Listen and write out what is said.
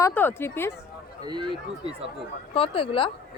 কত three piece? এই two piece আপু। কত এগুলা?